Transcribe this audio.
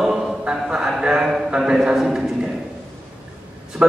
Tanpa ada kompensasi itu tidak.